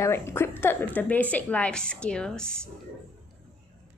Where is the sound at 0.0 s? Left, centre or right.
Left.